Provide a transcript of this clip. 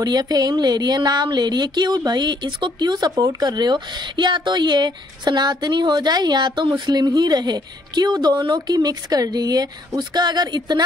रही है, फेम ले रही है, नाम ले रही है, क्यों भाई इसको क्यों सपोर्ट कर रहे हो? या तो ये सनातनी हो जाए या तो मुस्लिम ही रहे, क्यों दोनों की मिक्स कर रही है? उसका अगर इतना।